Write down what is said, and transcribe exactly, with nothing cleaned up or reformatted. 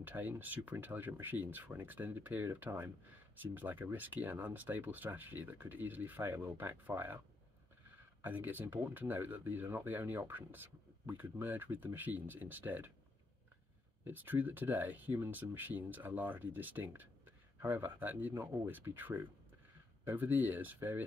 Contain superintelligent machines for an extended period of time seems like a risky and unstable strategy that could easily fail or backfire. I think it's important to note that these are not the only options. We could merge with the machines instead. It's true that today, humans and machines are largely distinct. However, that need not always be true. Over the years, various